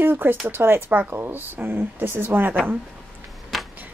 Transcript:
Two Crystal Twilight Sparkles, and this is one of them.